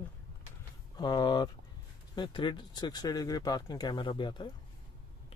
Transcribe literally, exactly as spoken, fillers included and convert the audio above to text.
और इसमें three sixty degree parking camera भी आता है।